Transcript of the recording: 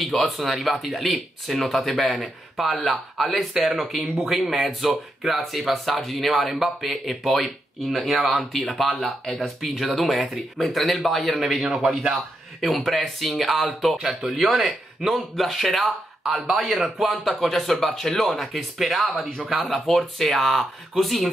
I gol sono arrivati da lì, se notate bene. Palla all'esterno che imbuca in mezzo grazie ai passaggi di Neymar e Mbappé, e poi in avanti la palla è da spingere da 2 metri, mentre nel Bayern vedi una qualità e un pressing alto. Certo, il Lione non lascerà al Bayern quanto ha concesso il Barcellona, che sperava di giocarla forse a così.